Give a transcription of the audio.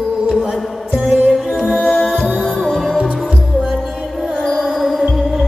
วดใจร้าวอยู่ชั่วนิรันดร์